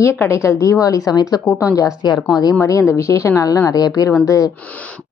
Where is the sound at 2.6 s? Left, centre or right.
Left.